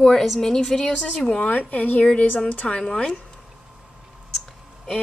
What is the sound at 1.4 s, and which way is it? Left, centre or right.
Speech, left.